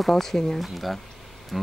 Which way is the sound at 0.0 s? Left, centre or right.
Centre.